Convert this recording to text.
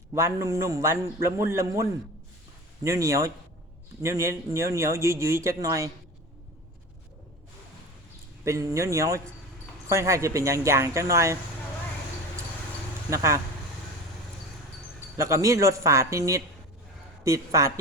หวานนุ่มๆ หวานละมุนละมุน เหนียวๆ เหนียวๆ เหนียวๆ หยืยๆ จักหน่อย เป็นเหนียวๆ ค่อนข้างจะเป็นยางๆ จักหน่อยนะคะ แล้วก็มีรสฝาดนิดๆ ติดฝาด